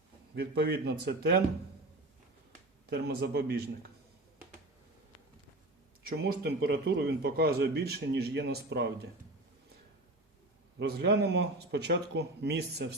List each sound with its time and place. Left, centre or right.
0.3 s speech: right
2.9 s speech: right
6.1 s speech: right
10.8 s speech: right